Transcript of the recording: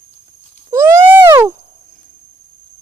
Woo!